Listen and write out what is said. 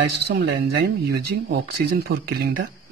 Lysosomal enzyme using oxygen for killing the